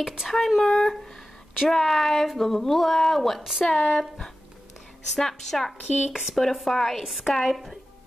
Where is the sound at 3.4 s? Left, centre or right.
Centre.